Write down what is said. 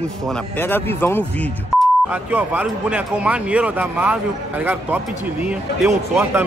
Funciona. Pega a visão no vídeo. Aqui, ó, vários bonecão maneiros, ó, da Marvel, tá ligado? Top de linha. Tem um Thor também.